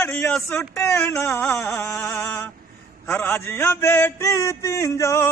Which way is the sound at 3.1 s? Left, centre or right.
Left.